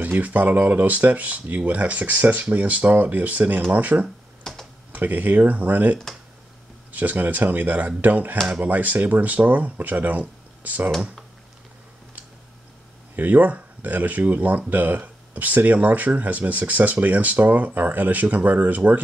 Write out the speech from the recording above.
If you followed all of those steps, you would have successfully installed the Obsidian Launcher. Click it here, run it. It's just going to tell me that I don't have a lightsaber installed, which I don't. So here you are. The Obsidian Launcher has been successfully installed. Our LSU converter is working.